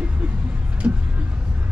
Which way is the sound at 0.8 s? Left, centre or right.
Right.